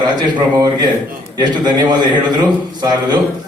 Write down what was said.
ರಾಜೇಶ್ ಬ್ರಹ್ಮ ಅವರಿಗೆ ಎಷ್ಟು ಧನ್ಯವಾದ ಹೇಳಿದ್ರು ಸಾಲದು.